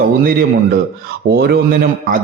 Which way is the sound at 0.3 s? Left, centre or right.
Right.